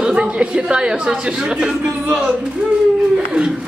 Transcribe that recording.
Таке хитає вже чи що? Я тебе сказав.